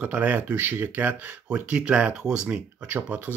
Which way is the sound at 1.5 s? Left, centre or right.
Right.